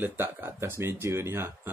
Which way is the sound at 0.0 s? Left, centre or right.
Right.